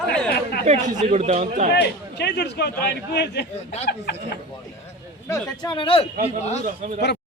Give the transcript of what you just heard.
ఉపేక్షించకూడదు అంతా. చేయి తుడుచుకోవద్దు. తెచ్చాను.